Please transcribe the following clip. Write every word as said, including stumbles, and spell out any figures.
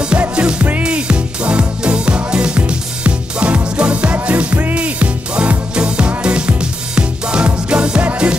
Set you free. It's gonna set you free. It's gonna set you.